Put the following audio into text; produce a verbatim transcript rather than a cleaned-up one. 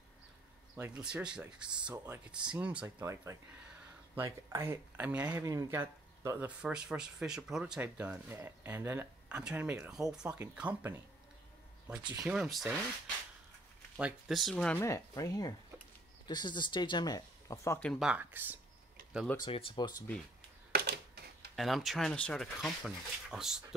Like, seriously, like, so, like, it seems like, like, like, like, I, I mean, I haven't even got the, the first, first official prototype done, and then I'm trying to make a whole fucking company. Like, do you hear what I'm saying? Like, this is where I'm at, right here. This is the stage I'm at. A fucking box that looks like it's supposed to be. And I'm trying to start a company, a